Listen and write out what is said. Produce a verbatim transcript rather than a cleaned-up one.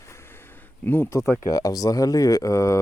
Ну, то таке. А взагалі. Е-